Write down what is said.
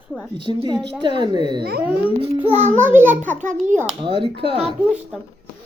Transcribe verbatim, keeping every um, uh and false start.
İçinde iki tane. Hmm. Kulağıma bile tatabiliyorum. Harika. Tatmıştım.